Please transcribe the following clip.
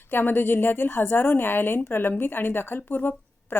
त्यामध्ये जिल्ह्यातील हजारो न्यायालयीन प्रलंबित आणि दखलपूर्व.